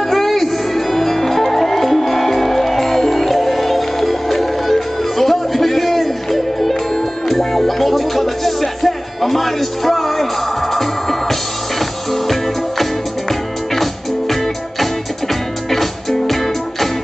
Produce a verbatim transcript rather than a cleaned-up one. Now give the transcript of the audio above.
Greece. Thoughts begin. A multicolored set. My mind is fried.